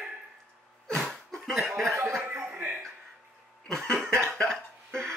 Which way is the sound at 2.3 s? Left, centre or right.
Right.